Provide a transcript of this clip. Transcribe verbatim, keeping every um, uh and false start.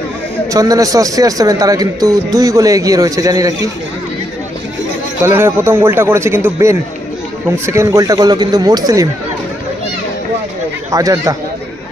Chandaneswar CR seven তারা কিন্তু দুই গোলে এগিয়ে রয়েছে। জানিয়ে রাখি, দলের হয়ে প্রথম গোলটা করেছে কিন্তু বেন এবং সেকেন্ড গোলটা করলো কিন্তু মুরসলিম আজারদা।